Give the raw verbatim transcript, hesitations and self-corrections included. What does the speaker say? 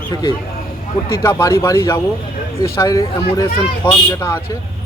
থেকে প্রতিটা বাড়ি বাড়ি যাব, SI enumeration form যেটা আছে।